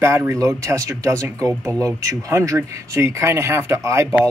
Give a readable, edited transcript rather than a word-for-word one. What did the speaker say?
Battery load tester doesn't go below 200, so you kind of have to eyeball.